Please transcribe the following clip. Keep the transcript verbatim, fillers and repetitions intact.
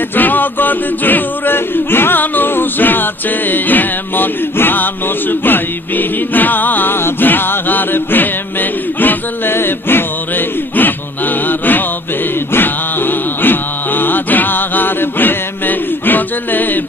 জগৎ জুড়ে মানুষ আছে এমন মানুষ পাইবি না, যাহার প্রেমে মজলে পরে ভাবনা রবে না, যাহার প্রেমে মজলে।